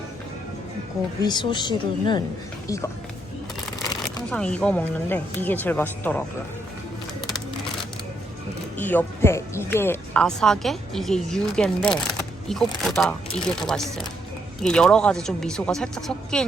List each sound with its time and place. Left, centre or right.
1.2 s speech: centre
8.8 s speech: centre